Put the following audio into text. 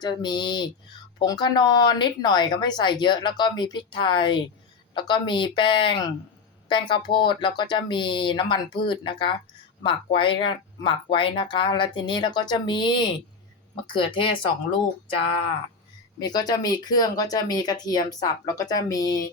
จะมีผงคนอร์นิดหน่อยก็ไม่ใส่เยอะ แล้วก็มีพริกไทย แล้วก็มีแป้งข้าวโพด แล้วก็จะมีน้ำมันพืชนะคะ หมักไว้นะคะ แล้วทีนี้เราก็จะมี มะเขือเทศ2ลูกจ้า ก็จะมีเครื่องก็จะมีกระเทียมสับ แล้วก็จะมี